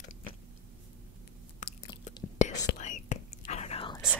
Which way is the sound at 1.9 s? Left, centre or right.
Left.